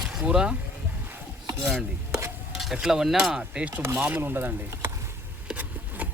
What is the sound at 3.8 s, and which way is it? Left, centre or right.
Speech, right.